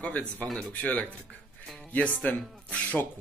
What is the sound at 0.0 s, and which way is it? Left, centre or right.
Speech, left.